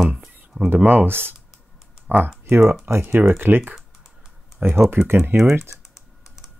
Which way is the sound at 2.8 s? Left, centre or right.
Right.